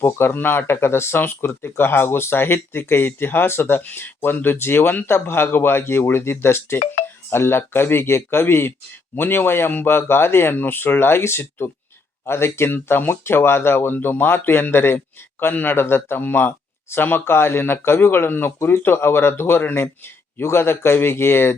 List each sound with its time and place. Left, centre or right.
0.0 s speech: left